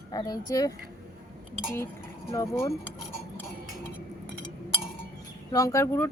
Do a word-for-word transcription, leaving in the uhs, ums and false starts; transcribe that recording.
আর এই যে বিট লবণ, লঙ্কার গুঁড়ো।